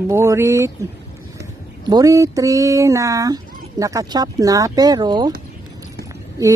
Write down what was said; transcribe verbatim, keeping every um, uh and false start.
Buri, buri tree na nakachop na pero.